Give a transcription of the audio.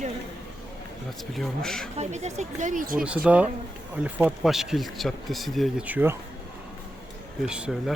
Biraz biliyormuş. Kaybedersek güzel bir içerik Burası da Ali Fuat Başgil Caddesi diye geçiyor. 500 evler.